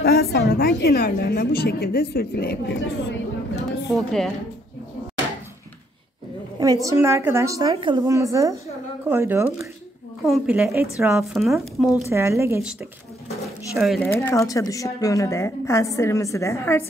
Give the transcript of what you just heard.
Daha sonradan kenarlarına bu şekilde sürfile yapıyoruz. Voltaire. Evet, şimdi arkadaşlar kalıbımızı koyduk. Komple etrafını molteyelle geçtik. Şöyle kalça düşüklüğünü de, penslerimizi de her